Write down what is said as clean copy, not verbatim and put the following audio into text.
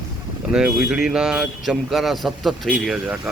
અને વીજળીના ચમકારા સતત થઈ રહ્યા છે આકાશ.